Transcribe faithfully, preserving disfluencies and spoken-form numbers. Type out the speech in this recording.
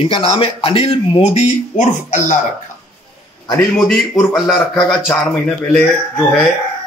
इनका नाम है अनिल मोदी उर्फ अल्लाह रखा। अनिल मोदी उर्फ अल्लाह रखा का चार महीने पहले जो है।